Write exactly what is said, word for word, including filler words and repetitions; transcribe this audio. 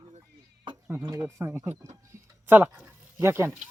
निघत नाही. चला, घ्या कॅन.